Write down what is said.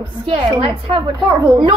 Yeah, let's have one. Portholes.